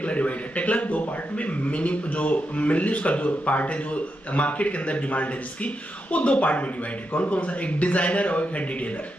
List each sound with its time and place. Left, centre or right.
0.0 s a man's voice: left